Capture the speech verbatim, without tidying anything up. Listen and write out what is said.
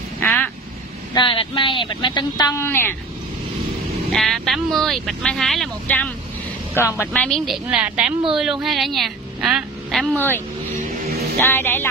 Đó. Rồi bạch mai này, bạch mai Tân Tân nè. À, tám mươi, bạch mai Thái là một trăm. Còn bạch mai Miến Điện là tám mươi luôn ha cả nhà. Đó, tám mươi. Rồi đại lộc.